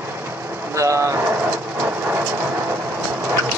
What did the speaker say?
Да.